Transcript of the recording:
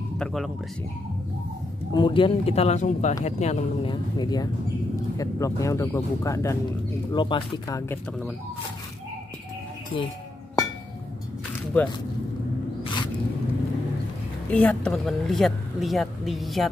Tergolong bersih. Kemudian kita langsung buka headnya teman-teman ya. Ini dia head blocknya udah gue buka dan lo pasti kaget teman-teman. Nih, coba lihat teman-teman, lihat, lihat, lihat.